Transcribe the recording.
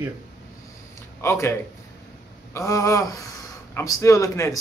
Here. Okay. I'm still looking at the